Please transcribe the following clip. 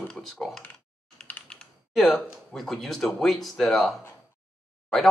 We put score. Here, we could use the weights that are right